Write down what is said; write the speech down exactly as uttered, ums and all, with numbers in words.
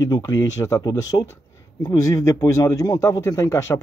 Do cliente já está toda solta. Inclusive depois na hora de montar vou tentar encaixar.